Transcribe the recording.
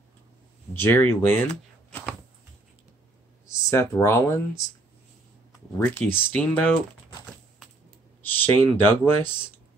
Jerry Lynn, Seth Rollins, Ricky Steamboat, Shane Douglas,